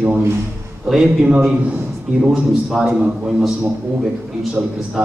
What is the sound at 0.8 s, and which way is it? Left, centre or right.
A man's voice, centre.